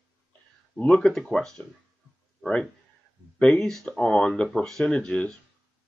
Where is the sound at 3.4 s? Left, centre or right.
Centre.